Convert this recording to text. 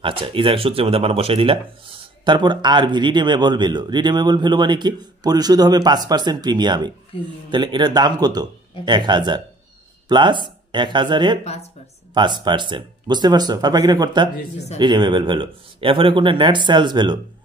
আচ্ছা, এই জায়গায় সূত্রের মধ্যে আমরা বসাই দিলা। তারপর RV, redeemable value. Redeemable value মানে কি? পরিশোধ হবে 5% প্রিমিয়ামে। তাহলে এটার দাম কত? 1000 প্লাস 1000-এর 5%। বুঝতে পারছো? পারবা কিনা করতা? Redeemable value. এরপরে কোনটা? Net sales value.